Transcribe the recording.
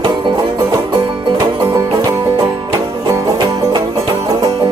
(no speech)